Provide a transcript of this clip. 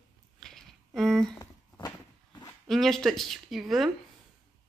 I nieszczęśliwy.